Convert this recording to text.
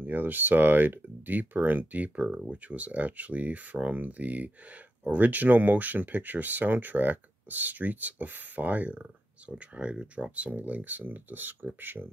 On the other side, Deeper and Deeper, which was actually from the original motion picture soundtrack, Streets of Fire. So I'll try to drop some links in the description.